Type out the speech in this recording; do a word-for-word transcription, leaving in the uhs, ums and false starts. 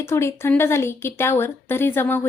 थोडी थंड झाली की त्यावर तरी जमा होईल.